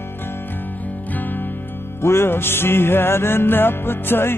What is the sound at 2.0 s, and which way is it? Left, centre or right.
Music, left.